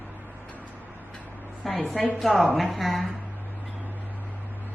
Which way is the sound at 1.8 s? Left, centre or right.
Centre.